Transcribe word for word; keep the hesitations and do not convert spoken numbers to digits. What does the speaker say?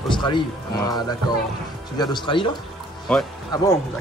Australie. Ah, d'accord. Tu viens d'Australie, là? Ouais. Ah bon?